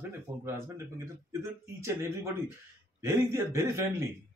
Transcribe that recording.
Phone করে আসবেন এবং এদের each and everybody very, they are very friendly.